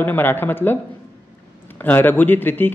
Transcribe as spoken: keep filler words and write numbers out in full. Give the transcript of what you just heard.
में मराठा मतलब रघुजी तृतीय।